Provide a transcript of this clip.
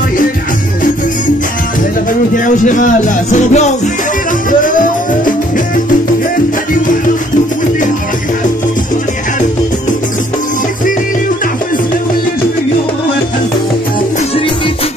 La famille تاعو général, c'est l'ambiance.